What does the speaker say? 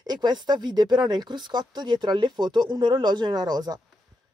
E questa vide però nel cruscotto dietro alle foto un orologio e una rosa.